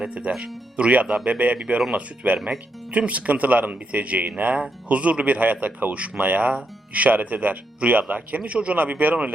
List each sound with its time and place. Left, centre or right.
0.3 s speech: centre; by 9.1 s right